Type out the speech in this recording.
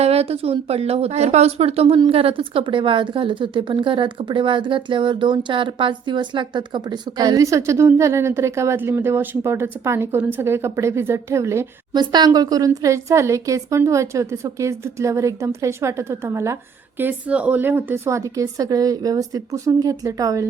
वेळातच ऊन पडलं होतं. बाहेर पाऊस पडतो म्हणून घरातच कपडे वाळत घालत होते, पण घरात कपडे वाळत घातल्यावर 2, 4, 5 दिवस लागतात कपडे सुकायला. स्वच्छ धुवून झाल्यानंतर एका बादलीमध्ये वॉशिंग पावडरचं पाणी करून सगळे कपडे भिजत ठेवले. मस्त आंघोळ करून फ्रेश झाले. केस पण धुवायचे होते, सो केस धुतल्यावर एकदम फ्रेश वाटत होतं मला. केस ओले होते, सो आधी केस सगळे व्यवस्थित पुसून घेतले टॉवेल.